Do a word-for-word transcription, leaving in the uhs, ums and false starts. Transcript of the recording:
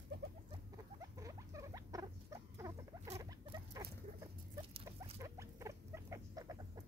(no speech)